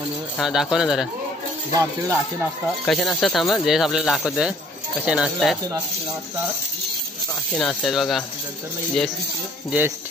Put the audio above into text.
हा, दाखव ना जरा. आमच्याकडे असे नाचतात. कसे नाचतात? थांबा, जयेश आपल्याला दाखवतोय कसे नाचतायत. असे नाचतात. असे नाचतायत बघा. जेस्ट जेस्ट.